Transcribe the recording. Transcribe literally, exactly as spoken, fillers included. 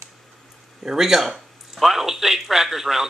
Here we go. Final safe crackers round.